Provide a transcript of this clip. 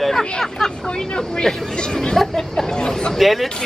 Delirtme.